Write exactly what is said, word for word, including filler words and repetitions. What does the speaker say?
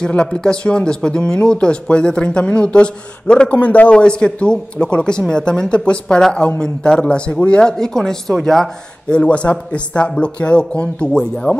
La aplicación después de un minuto, después de treinta minutos. Lo recomendado es que tú lo coloques inmediatamente, pues para aumentar la seguridad, y con esto ya el WhatsApp está bloqueado con tu huella. Vamos.